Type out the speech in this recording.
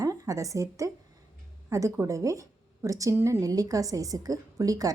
அதை சேர்த்து அது கூடவே ஒரு சின்ன நெல்லிக்காய் சைஸுக்கு புளி.